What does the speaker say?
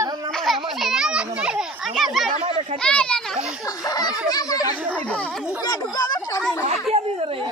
নামা নামা নামা।